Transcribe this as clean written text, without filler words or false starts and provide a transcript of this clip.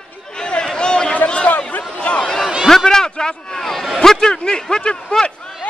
Rip it out, Joshua. Put your knee, put your foot.